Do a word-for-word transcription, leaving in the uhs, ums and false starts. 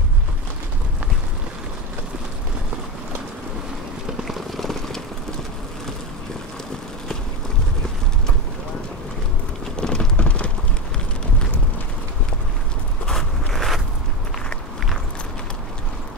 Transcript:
(no speech)